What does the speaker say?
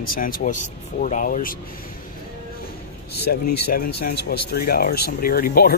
Cents was $4. 77 cents was $3. Somebody already bought it.